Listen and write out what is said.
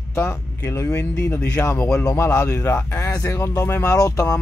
Che lo Juventino, diciamo, quello malato, dirà: secondo me Marotta non ha